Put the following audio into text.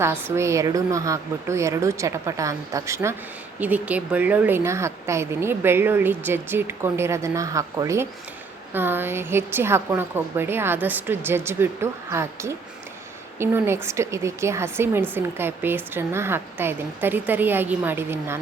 ಸಾಸಿವೆ ಎರಡನ್ನೂ ಹಾಕಿಬಿಟ್ಟು ಎರಡೂ ಚಟಪಟ ಅಂದ ತಕ್ಷಣ ಇದಕ್ಕೆ ಬೆಳ್ಳುಳ್ಳಿನ ಹಾಕ್ತಾಯಿದ್ದೀನಿ. ಬೆಳ್ಳುಳ್ಳಿ ಜಜ್ಜಿ ಇಟ್ಕೊಂಡಿರೋದನ್ನು ಹಾಕ್ಕೊಳ್ಳಿ, ಹೆಚ್ಚಿ ಹಾಕ್ಕೊಳಕ್ಕೆ ಹೋಗಬೇಡಿ, ಆದಷ್ಟು ಜಜ್ಜಿಬಿಟ್ಟು ಹಾಕಿ. ಇನ್ನು ನೆಕ್ಸ್ಟ್ ಇದಕ್ಕೆ ಹಸಿಮೆಣಸಿನ್ಕಾಯಿ ಪೇಸ್ಟನ್ನು ಹಾಕ್ತಾಯಿದ್ದೀನಿ. ತರಿ ತರಿಯಾಗಿ ಮಾಡಿದ್ದೀನಿ ನಾನು.